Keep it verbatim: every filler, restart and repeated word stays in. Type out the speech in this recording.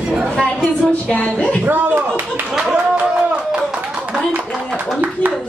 Herkes hoş geldi. Bravo! Bravo! Ben e, on iki yıldır